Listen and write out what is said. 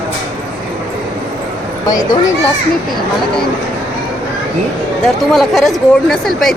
मग हे दोन्ही ग्लास मी पिल, मला काही नाही. जर तुम्हाला खरंच गोड नसेल पाहिजे.